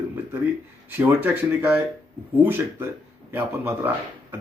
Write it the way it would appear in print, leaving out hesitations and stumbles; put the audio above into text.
तरी शेवटच्या क्षणी काय होऊ शकतं हे आपण मात्र.